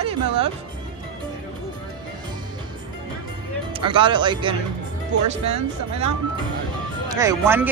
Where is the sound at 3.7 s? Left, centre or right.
Centre.